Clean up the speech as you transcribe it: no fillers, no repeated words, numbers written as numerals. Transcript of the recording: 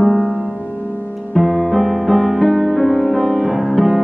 (no speech)